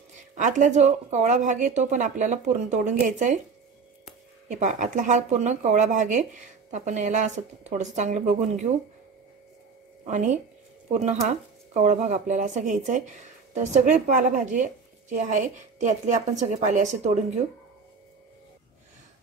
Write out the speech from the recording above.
आतला जो कवळा भाग आहे तो पण आपल्याला पूर्ण तोडून घ्यायचा आहे. हे पहा, आतला हा पूर्ण कवळा भाग आहे, तर आपण याला असं थोडंसं चांगलं बघून घेऊ आणि पूर्ण हा कवळा भाग आपल्याला असा घ्यायचा आहे. तर सगळे पालेभाजी जे आहे त्यातले आपण सगळे पाले असे तोडून घेऊ.